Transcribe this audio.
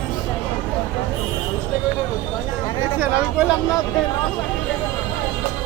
দেখছেন, আমি কইলাম না।